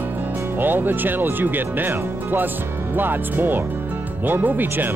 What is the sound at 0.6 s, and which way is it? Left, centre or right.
Speech, right.